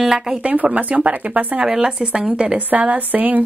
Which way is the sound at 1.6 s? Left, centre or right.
Centre.